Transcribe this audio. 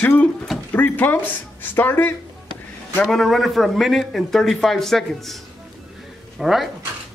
2, 3 pumps, start it. And I'm gonna run it for a minute and 35 seconds. All right.